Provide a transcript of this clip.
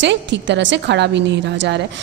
ठीक तरह से खड़ा भी नहीं रहा जा रहा है।